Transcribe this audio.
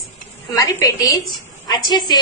हमारी पेटीज अच्छे से।